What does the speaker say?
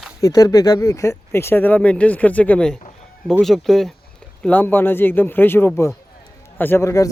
इतर पिकापेक्षा त्याला मेंटेनन्स खर्च कमी आहे. बघू शकतोय, लांब पानाची एकदम फ्रेश रोपं अशा प्रकारचं.